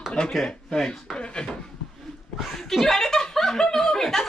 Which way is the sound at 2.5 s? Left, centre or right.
Centre.